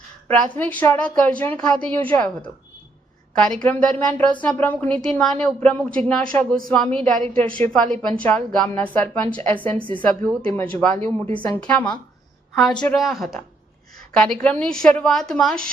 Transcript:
પ્રાથમિક શાળા કરજણ ખાતે યોજાયો હતો. કાર્યક્રમ દરમિયાન ટ્રસ્ટના પ્રમુખ નીતિન માને, ઉપપ્રમુખ જિજ્ઞાસા ગોસ્વામી, ડાયરેક્ટર શેફાલી પંચાલ, ગામના સરપંચ, એસએમસી સભ્યો તેમજ વાલીઓ મોટી સંખ્યામાં હાજર રહ્યા હતા. કાર્યક્રમની શરૂઆતમાં.